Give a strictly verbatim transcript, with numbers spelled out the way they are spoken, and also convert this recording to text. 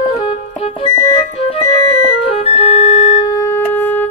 (no speech)